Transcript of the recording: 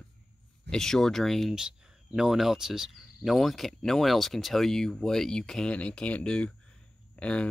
It's your dreams, no one else's. No one else can tell you what you can and can't do. And